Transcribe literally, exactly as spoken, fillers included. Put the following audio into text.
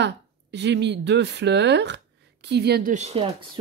J'ai mis deux fleurs qui viennent de chez Action.